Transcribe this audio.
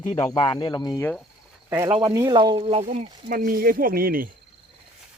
ที่ดอกบานเนี่ยเรามีเยอะ แต่เราวันนี้เราก็มันมีไอ้พวกนี้นี่